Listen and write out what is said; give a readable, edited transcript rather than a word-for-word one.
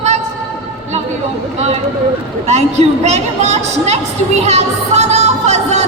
Much. Love you. Bye. Thank you very much. Next we have Sana Fazana.